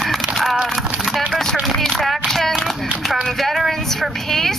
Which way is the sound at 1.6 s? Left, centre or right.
Centre.